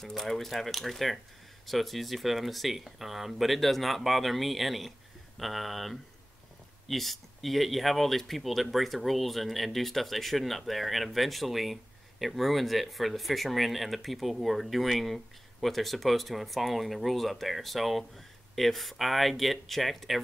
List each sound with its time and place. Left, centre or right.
0.0 s speech: centre